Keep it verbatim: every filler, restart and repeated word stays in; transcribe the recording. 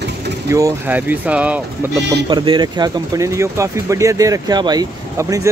यो heavy सा मतलब bumper दे रखा कंपनी ने, यो काफ़ी बढ़िया दे रखा भाई अपनी।